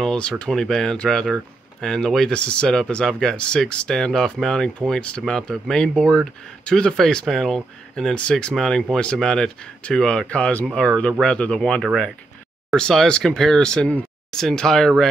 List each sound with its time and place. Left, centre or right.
0.0 s speech: centre
8.5 s speech: centre